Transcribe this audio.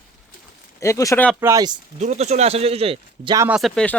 2100 টাকা প্রাইস। দ্রুত চলে আসে, যে জাম আছে, পেস্ট।